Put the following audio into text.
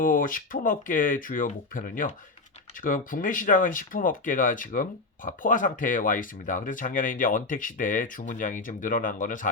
식품업계의 주요 목표는요. 지금 국내 시장은 식품업계가 지금 포화 상태에 와 있습니다. 그래서 작년에 이제 언택 시대에 주문량이 좀 늘어난 거는